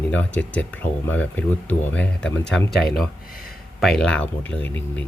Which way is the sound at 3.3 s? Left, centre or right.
Left.